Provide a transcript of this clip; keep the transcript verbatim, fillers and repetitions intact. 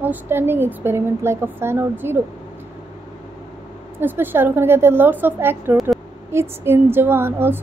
Outstanding experiment like a fan और zero. इस पर शाहरुख खान कहते हैं, lots of actor it's in Jawan also.